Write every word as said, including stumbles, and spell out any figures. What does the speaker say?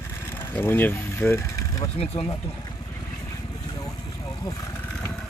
Ja mu nie wy... Zobaczymy, co on na to. Będzie miał, będzie miał ochotę.